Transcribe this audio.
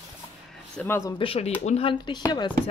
Ist immer so ein bisschen unhandlich hier, weil es ist ja